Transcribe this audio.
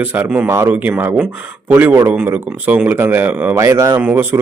சருமம் ஆரோக்கியமாகவும் பொலிவோடவும் இருக்கும். ஸோ உங்களுக்கு அந்த வயதான முக